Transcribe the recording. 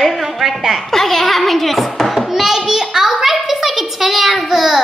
I don't like that. Okay, I have my dress. Maybe I'll rate this like a 10 out of